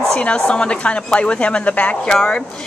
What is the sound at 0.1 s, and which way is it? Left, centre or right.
A woman's voice, left.